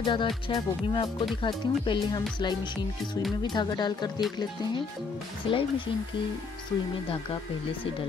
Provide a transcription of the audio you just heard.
ज़्यादा अच्छा है वो भी मैं आपको दिखाती हूँ। पहले हम सिलाई मशीन की सुई में भी धागा डालकर देख लेते हैं। सिलाई मशीन की सुई में धागा पहले से डला।